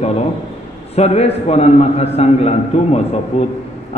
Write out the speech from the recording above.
सर्वेस्परान म्हाका सांगलां, तूं म्हजो पूत.